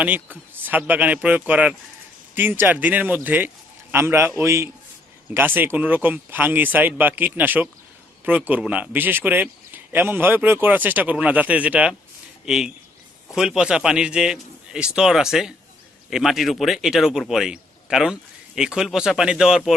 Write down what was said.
পানি ছাদ বাগানে প্রয়োগ করার 3-4 দিনের মধ্যে আমরা ওই গাছে কোনো রকম ফাঙ্গিসাইড বা কীটনাশক প্রয়োগ করব না। বিশেষ করে এমনভাবে প্রয়োগ করার চেষ্টা করব না যাতে যেটা এই খোল পচা পানির যে স্তর আছে এই মাটির উপরে, এটার উপর পড়ে। কারণ এই খোল পচা পানি দেওয়ার পর।